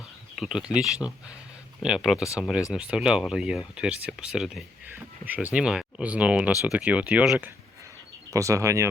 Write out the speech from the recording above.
Тут отлично. Ну, я, правда, саморез не вставляв, але є отверстие посередині. Ну що, знімаємо. Знову у нас отакий от йожик. Позаганяв.